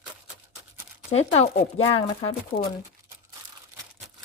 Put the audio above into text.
ใช้เตาอบย่างนะคะทุกคน